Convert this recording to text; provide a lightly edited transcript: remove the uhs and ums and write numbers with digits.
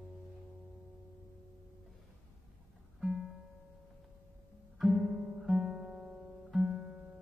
(no speech)